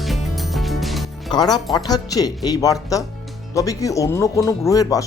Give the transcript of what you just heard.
কারা পাঠাচ্ছে এই বার্তা? তবে কি অন্য কোনো গ্রহের?